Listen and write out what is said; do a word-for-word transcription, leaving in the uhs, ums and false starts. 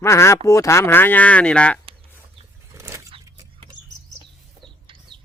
มาหาปูถามหายานี่ละ